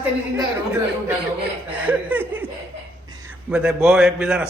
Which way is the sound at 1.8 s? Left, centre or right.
Centre.